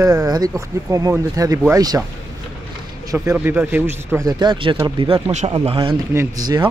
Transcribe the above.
هذه الأخت اللي commandات هذه بوعيشه، شوفي ربي يبارك، هي وجدت الوحدة تاعك جات ربي يبارك ما شاء الله. هاي عندك منين تدزيها.